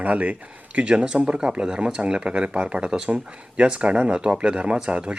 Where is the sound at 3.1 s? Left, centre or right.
Right.